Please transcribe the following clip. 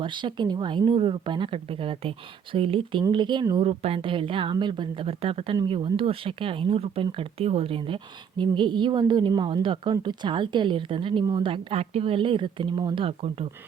ವರ್ಷಕ್ಕೆ ನೀವು 500 ರೂಪಾಯಿನ ಕಟ್ಟಬೇಕಾಗತ್ತೆ. ಸೊ ಇಲ್ಲಿ ತಿಂಗಳಿಗೆ 100 ರೂಪಾಯಿ ಅಂತ ಹೇಳಿದೆ. ಆಮೇಲೆ ಬರ್ತಾ ಬರ್ತಾ ನಿಮಗೆ ಒಂದು ವರ್ಷಕ್ಕೆ 500 ರೂಪಾಯಿನ ಕಟ್ತೀವಿ ಹೋದ್ರಿ ಅಂದರೆ ನಿಮಗೆ ಈ ಒಂದು ನಿಮ್ಮ ಒಂದು ಅಕೌಂಟು ಚಾಲ್ತಿಯಲ್ಲಿರುತ್ತೆ. ಅಂದರೆ ನಿಮ್ಮ ಒಂದು ಆ್ಯಕ್ಟಿವಲ್ಲೇ ಇರುತ್ತೆ ನಿಮ್ಮ ಒಂದು ಅಕೌಂಟು.